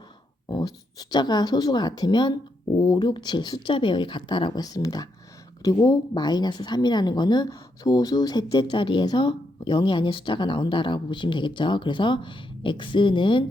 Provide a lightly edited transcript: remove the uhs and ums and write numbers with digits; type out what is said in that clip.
숫자가 소수가 같으면 5, 6, 7 숫자 배열이 같다라고 했습니다. 그리고 마이너스 3이라는 거는 소수 셋째 자리에서 0이 아닌 숫자가 나온다라고 보시면 되겠죠. 그래서 x는